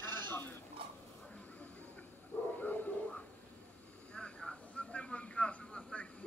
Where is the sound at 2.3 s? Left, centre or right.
Left.